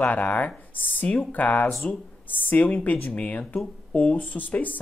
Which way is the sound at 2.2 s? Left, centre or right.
Left.